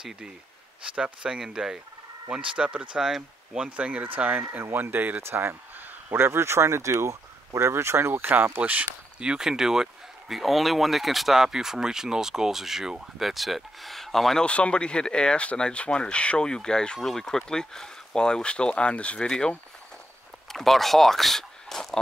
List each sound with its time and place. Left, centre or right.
0.8 s speech: right
2.3 s speech: right
3.0 s speech: centre
3.6 s speech: right
4.4 s speech: right
5.2 s a sound: right
6.1 s speech: right
9.2 s speech: centre
14.4 s speech: left; by 21.8 s centre